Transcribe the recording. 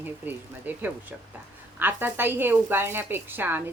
हे फ्रीजमध्ये ठेवू शकता. आता ताई हे उगाळण्यापेक्षा आम्ही